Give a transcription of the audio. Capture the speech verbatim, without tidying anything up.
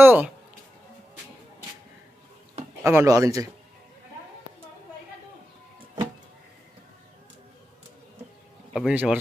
अब मांडो हाथ नीचे। अब नीचे।